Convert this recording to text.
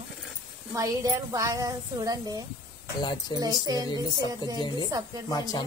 మా వీడియోలు బాగా చూడండి. లైక్ చేయండి, షేర్ చేయండి, సబ్స్క్రైబ్ చేయండి. మా ఛానల్.